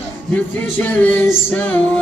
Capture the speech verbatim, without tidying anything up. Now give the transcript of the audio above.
The future is so.